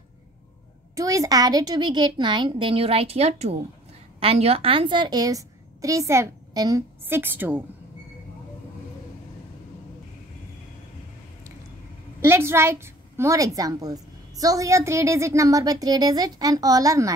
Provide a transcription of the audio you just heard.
2 is added to be get 9, then you write here 2. And your answer is 3762. Let's write more examples. So here 3 digit number by 3 digit and all are 9.